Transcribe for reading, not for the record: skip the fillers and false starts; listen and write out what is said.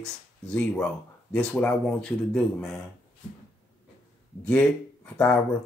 This is what I want you to do, man. Get Thyra